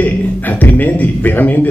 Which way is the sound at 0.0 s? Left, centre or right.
Left.